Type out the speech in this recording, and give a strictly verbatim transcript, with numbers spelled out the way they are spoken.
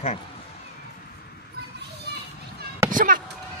看。什么？